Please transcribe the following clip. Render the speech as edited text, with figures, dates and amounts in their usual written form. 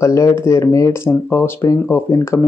Alert their mates and offspring of incoming.